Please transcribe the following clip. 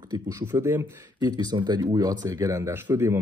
Típusú födém, itt viszont egy új acélgerendás födém,